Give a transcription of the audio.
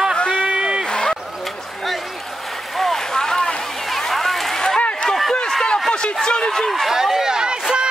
Ecco, questa è la posizione giusta!